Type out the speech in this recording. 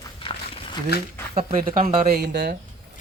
ഇത് സെപ്പറേറ്റ് കണ്ടറിയാം ഇതിന്റെ.